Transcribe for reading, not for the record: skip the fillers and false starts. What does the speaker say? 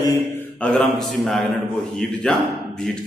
अगर हम किसी मैग्नेट को हीट या बीट।